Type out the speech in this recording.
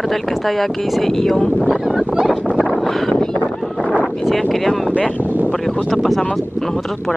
Hotel que está allá que dice Ion. Mis hijas querían ver porque justo pasamos nosotros por